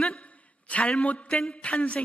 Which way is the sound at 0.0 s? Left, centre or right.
Centre.